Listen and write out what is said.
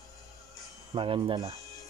Maganda na.